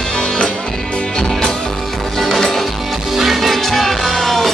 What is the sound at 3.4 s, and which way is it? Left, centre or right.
Music, centre.